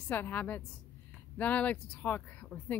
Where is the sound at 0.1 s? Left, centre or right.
Left.